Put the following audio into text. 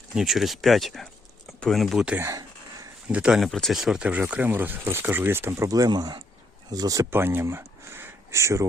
Днів через 5 повинен бути. Детально про цей сорт я вже окремо розкажу. Є там проблема з осипанням щороку.